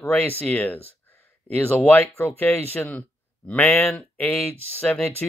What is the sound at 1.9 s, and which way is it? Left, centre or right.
A man's voice, left.